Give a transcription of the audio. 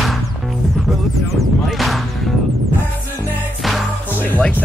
Totally like